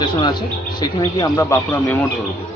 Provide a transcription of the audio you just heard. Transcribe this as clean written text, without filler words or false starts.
Station আছে, সেখানে গিয়ে আমরা বাঁকুড়া মেমো ধরবো।